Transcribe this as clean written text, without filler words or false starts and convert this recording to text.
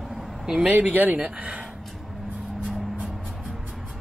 We may be getting it.